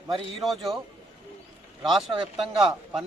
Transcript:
మరి ఈరోజు రాష్ట్ర వ్యాప్తంగా